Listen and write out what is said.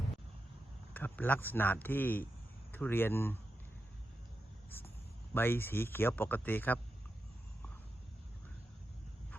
ครับลักษณะที่ทุเรียน ใบสีเขียวปกติครับ